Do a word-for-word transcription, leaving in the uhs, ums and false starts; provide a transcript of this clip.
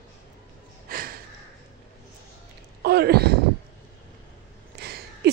और।